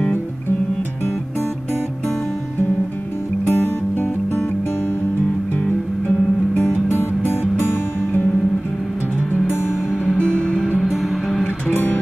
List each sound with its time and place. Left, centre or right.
3.4 s music: left
6.9 s music: left
9.3 s music: left
9.7 s music: centre
10.1 s music: centre
10.8 s music: centre
11.4 s music: left